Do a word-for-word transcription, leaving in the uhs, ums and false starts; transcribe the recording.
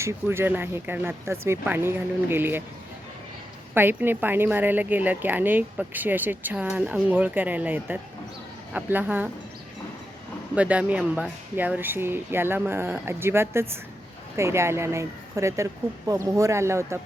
पूजन आहे, कारण आत्ताच मी पाणी घालून गेली आहे. पाईपने पाणी मारायला गेलं की अनेक पक्षी असे छान अंघोळ करायला येतात. आपला हा बदामी आंबा यावर्षी याला म अजिबातच कैऱ्या आल्या नाहीत. खरं तर खूप मोहर आला होता.